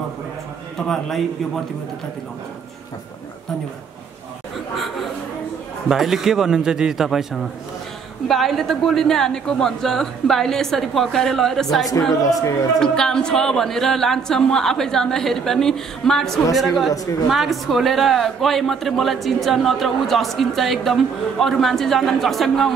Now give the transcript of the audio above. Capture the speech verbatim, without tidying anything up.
पुर्याउँछु। तपाईँहरूलाई यो प्रतिबद्धता दिलाउन चाहन्छु। धन्यवाद। भाइले के भन्नुहुन्छ दिदी तपाईँसँग? भाइले त गोली नै हानेको भन्छ। भाइले यसरी फकाएर लगेर साइडमा काम छ भनेर लान्छ। म आफै जाँदाखेरि पनि मास्क खोलेर मास्क खोलेर गए मात्रै मलाई चिन्छ, नत्र ऊ झस्किन्छ एकदम। अरू मान्छे जाँदा पनि झसङ्ग।